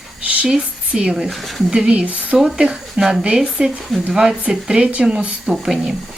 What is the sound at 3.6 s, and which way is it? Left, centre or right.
Speech, centre.